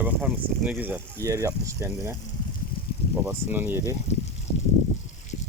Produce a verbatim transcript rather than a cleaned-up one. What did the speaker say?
Bakar mısınız, ne güzel bir yer yapmış kendine. Babasının yeri.